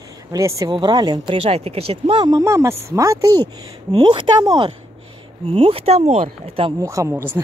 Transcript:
В лес его брали, он приезжает и кричит: мама, мама, смотри, мухтомор, мухтомор. Это мухомор.